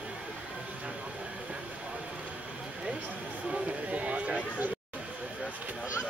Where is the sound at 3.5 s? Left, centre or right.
Right.